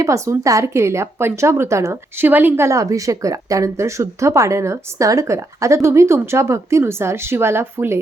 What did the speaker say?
पासून तयार केलेल्या पंचामृतानं शिवलिंगाला अभिषेक करा. त्यानंतर शुद्ध पाण्यानं स्नान करा. आता तुम्ही तुमच्या भक्तीनुसार शिवाला फुले.